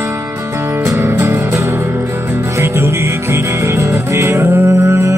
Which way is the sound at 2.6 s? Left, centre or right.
Right.